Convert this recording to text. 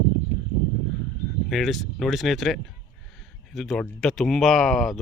ನೋಡಿ ಸ್ನೇಹಿತರೆ, ಇದು ದೊಡ್ಡ ತುಂಬ.